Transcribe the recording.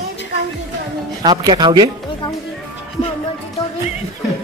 आप क्या खाओगे?